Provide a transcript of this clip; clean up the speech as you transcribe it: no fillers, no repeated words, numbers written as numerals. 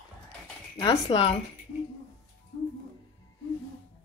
Аслан.